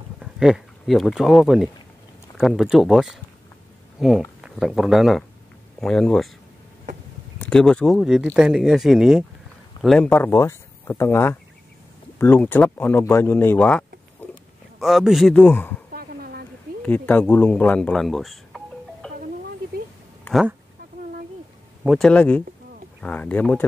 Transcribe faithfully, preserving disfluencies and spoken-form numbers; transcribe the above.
Eh, iya becuk apa, apa nih? Kan becuk bos. Hmm, strike perdana. Lumayan bos. Oke bosku, jadi tekniknya sini lempar bos ke tengah, belum celep ono banyu iwak. Habis itu kita gulung pelan-pelan bos. Hah? Mocel lagi? Nah, dia mocel.